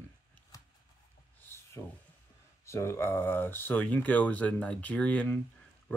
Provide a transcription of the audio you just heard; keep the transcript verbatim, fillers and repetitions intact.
So, so uh, Soyinka is a Nigerian.